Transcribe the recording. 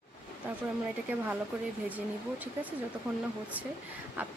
তারপর আমরা এটাকে ভালো করে ভেজে নিব, ঠিক আছে, যতক্ষণ না হচ্ছে।